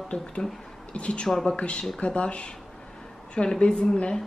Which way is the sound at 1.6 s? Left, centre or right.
Left.